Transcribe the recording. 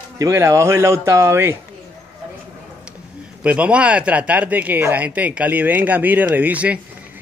Sí, porque la abajo es la octava B. Pues vamos a tratar de que la gente de Cali venga, mire, revise.